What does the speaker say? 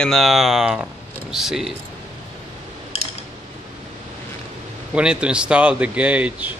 And let's see. We need to install the gauge.